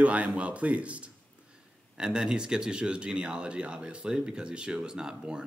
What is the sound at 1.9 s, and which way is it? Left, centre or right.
Speech, centre.